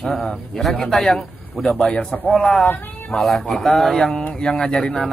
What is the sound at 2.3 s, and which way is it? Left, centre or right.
Speech, centre.